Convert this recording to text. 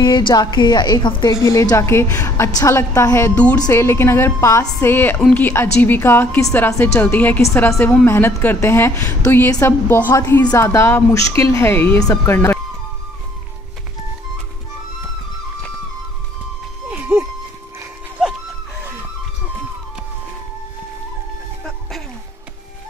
जाके या एक हफ्ते के लिए जाके अच्छा लगता है दूर से, लेकिन अगर पास से उनकी आजीविका किस तरह से चलती है, किस तरह से वो मेहनत करते हैं, तो ये सब बहुत ही ज़्यादा मुश्किल है ये सब करना।